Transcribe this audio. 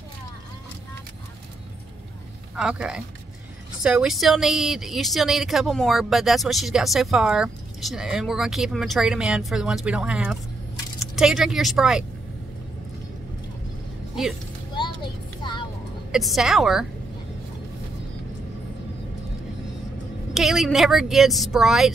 Okay. So you still need a couple more, but that's what she's got so far. And we're going to keep them and trade them in for the ones we don't have. Take a drink of your Sprite. It's really sour. It's sour? Kaylee never gets Sprite.